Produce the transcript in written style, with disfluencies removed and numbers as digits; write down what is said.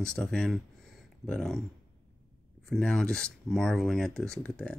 And stuff in. But for now, just marveling at this. Look at that.